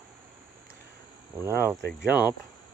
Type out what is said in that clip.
Well, now if they jump,